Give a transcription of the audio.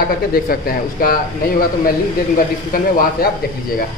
करके देख सकते हैं। उसका नहीं होगा तो मैं लिंक दे दूंगा डिस्क्रिप्शन में, वहाँ से आप देख लीजिएगा।